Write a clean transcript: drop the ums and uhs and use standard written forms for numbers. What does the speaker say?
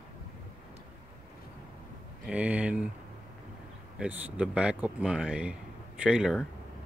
And it's the back of my trailer.